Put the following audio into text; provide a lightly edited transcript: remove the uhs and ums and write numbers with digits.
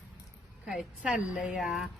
काय चाललंय या?